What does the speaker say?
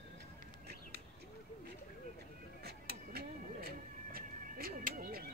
咁樣好靚，呢個好靚。